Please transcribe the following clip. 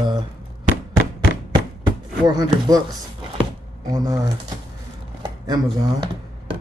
400 bucks on Amazon.